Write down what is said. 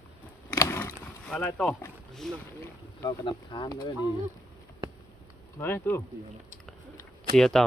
Pala to. เข้ากับน้ำค้างเลยนี่ Nói tu. Chia tao.